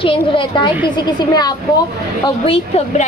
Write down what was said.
Change रहता है, किसी किसी में आपको विथ।